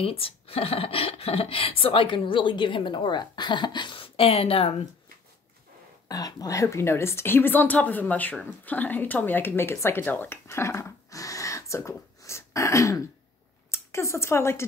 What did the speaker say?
So I can really give him an aura. And well, I hope you noticed. He was on top of a mushroom. He told me I could make it psychedelic. So cool. Because that's what I like to